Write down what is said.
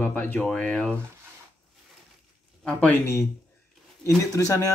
Bapak Joel. Apa ini? Ini tulisannya.